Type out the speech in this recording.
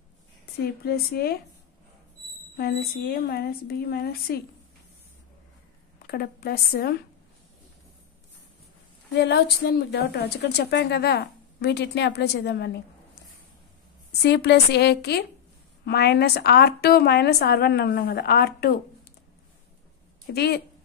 C plus A minus A minus B minus C. ఇక్కడ plus ఇది ఎలా వచ్చిందని మీకు డౌట్ రావచ్చు. ఇక్కడ చెప్పాం కదా వీటిని అప్లై చేద్దామని. సి ప్లస్ ఏకి minus R2 minus R1 అన్నాం కదా, R2 ఇది.